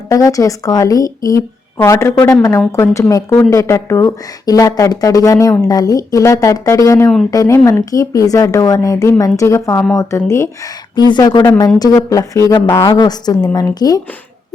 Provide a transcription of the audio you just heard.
మెత్తగా చేసుకోవాలి. ఈ వాటర్ కూడా మనం కొంచెం ఎక్కువ ఉండేటట్టు ఇలా తడి తడిగానే ఉండాలి. ఇలా తడి తడిగానే ఉంటేనే మనకి పిజ్జా do అనేది మంచిగా ఫామ్ అవుతుంది. పిజ్జా కూడా మంచిగా ప్లఫీగా బాగా వస్తుంది మనకి.